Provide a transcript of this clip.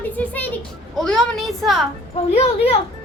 Bitirseydik. Oluyor mu Nisa? Oluyor oluyor.